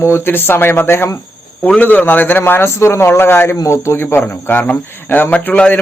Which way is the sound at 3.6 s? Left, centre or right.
Left.